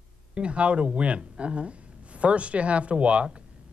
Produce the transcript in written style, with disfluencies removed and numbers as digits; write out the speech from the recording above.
How to win. First, you have to walk.